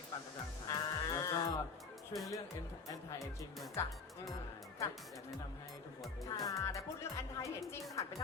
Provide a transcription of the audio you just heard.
ปานกระจ่างใส แล้วก็ช่วยเรื่อง anti aging ด้วย จ้ะ ใช่ ค่ะ ก็อยากแนะนำให้ทุกคนได้รู้จัก ค่ะแต่พูดเรื่อง anti aging หันไป